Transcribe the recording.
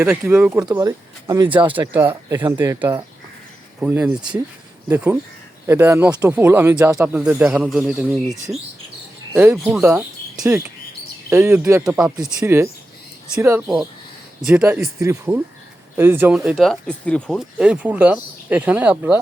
এটা কিভাবে করতে পারি? আমি জাস্ট একটা এখান থেকে একটা ফুল নিয়ে নিচ্ছি। দেখুন, এটা নষ্ট ফুল, আমি জাস্ট আপনাদের দেখানোর জন্য এটা নিয়ে নিচ্ছি। এই ফুলটা ঠিক এই দু একটা পাপড়ি ছিঁড়ার পর যেটা স্ত্রী ফুল, এই যেমন এটা স্ত্রী ফুল, এই ফুলটার এখানে আপনারা